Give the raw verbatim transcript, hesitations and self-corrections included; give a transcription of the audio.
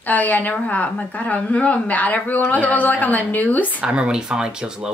Oh yeah, I never how. Oh my god, I remember how mad everyone was. Yeah, it was like on the news. I remember when he finally kills Loki.